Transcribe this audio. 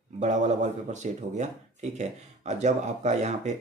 बड़ा वाला wallpaper set हो गया, ठीक है। और जब आपका यहाँ पे